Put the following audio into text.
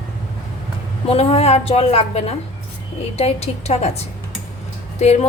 মনে হয় আর জল লাগবে না, এইটাই ঠিকঠাক আছে। তো এর